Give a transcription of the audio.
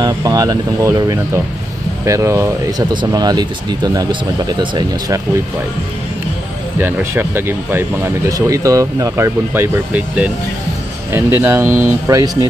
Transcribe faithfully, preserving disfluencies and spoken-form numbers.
Pangalan nitong colorway na to. Pero isa to sa mga latest dito na gusto ko ipakita sa inyo, Shockwave five. Yan, or Shock the Game five mga amigo. So ito, naka carbon fiber plate din. And then ang price nito